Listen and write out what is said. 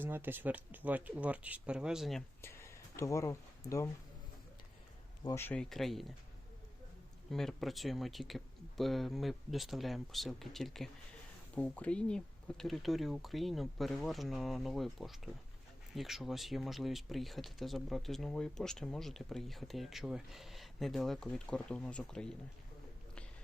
Дізнатись вартість перевезення товару до вашої країни. Ми доставляємо посилки тільки по Україні, по території України, переважно Новою поштою. Якщо у вас є можливість приїхати та забрати з Нової пошти, можете приїхати, якщо ви недалеко від кордону з Україною.